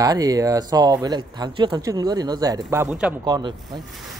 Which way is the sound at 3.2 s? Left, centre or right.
Centre.